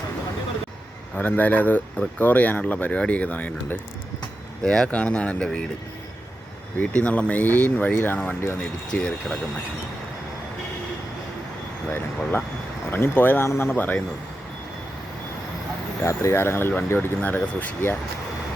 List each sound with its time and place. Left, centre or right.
1.1 s speech: centre
4.6 s speech: centre
4.9 s speech: centre
6.7 s speech: centre
8.9 s speech: centre
11.9 s speech: left
16.0 s speech: left